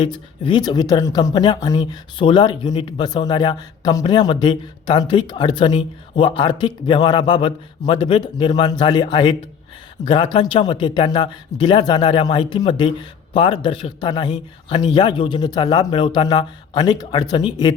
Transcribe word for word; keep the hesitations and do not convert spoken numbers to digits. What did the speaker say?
वीज वितरण कंपन्या आणि सोलार युनिट बसवणाऱ्या कंपन्यांमध्ये तांत्रिक अडचणी व आर्थिक व्यवहाराबाबत मतभेद निर्माण झाले आहेत. ग्राहकांच्या मते त्यांना दिल्या जाणाऱ्या माहितीमध्ये पारदर्शकता नाही आणि या योजनेचा लाभ मिळवताना अनेक अडचणी येत.